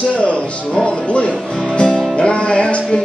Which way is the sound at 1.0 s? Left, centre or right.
Left.